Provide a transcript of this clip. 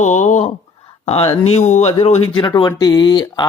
నీవు అధిరోహించినటువంటి ఆ